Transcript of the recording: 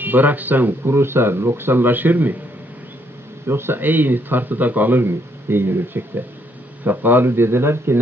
Bıraksan kurusa noksanlaşır mı? Yoksa aynı tartıda kalır mı? Aynı ölçekte. Fekalu dediler ki.